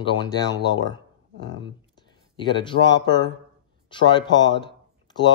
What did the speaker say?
Going down lower. You got a dropper, tripod, gloves.